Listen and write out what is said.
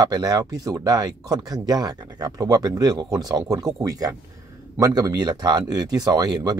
ไปแล้วพิสูจน์ได้ค่อนข้างยากนะครับเพราะว่าเป็นเรื่องของคนสองคนเขาคุยกัน มันก็ไม่มีหลักฐานอื่นที่สอให้เห็นว่า